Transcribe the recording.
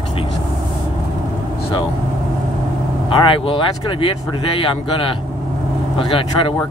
60s. So, all right, well, that's going to be it for today. I was going to try to work.